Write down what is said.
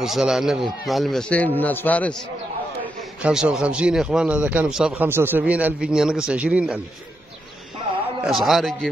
الصلاة على النبي. معلم حسين الناس فارس 55 يا اخوان، هذا كان ب 75,000 جنيه، نقص 20,000. أسعار.